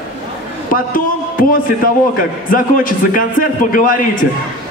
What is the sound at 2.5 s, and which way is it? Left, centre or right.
A man's voice, left.